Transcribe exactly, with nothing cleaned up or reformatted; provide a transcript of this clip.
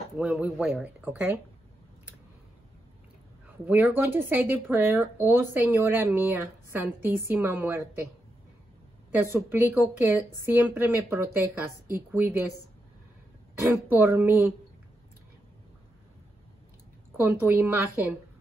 When we wear it, okay? We're going to say the prayer, "Oh Señora mía, Santísima Muerte. Te suplico que siempre me protejas y cuides por mí con tu imagen.